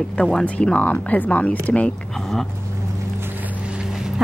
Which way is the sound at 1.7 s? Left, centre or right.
Left.